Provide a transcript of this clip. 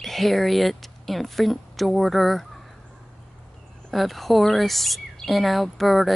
Harriet, infant daughter of Horace and Alberta